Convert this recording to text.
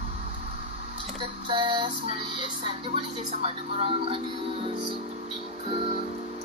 Kita test melalui Excel. Dia boleh je sama ada korang ada Zoom meeting ke.